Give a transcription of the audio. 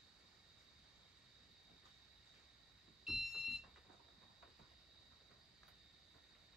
(no speech)